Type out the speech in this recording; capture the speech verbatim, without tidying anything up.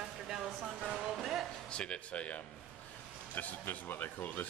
After D'Alessandro a little bit. See, that's a um, this is this is what they call it. This.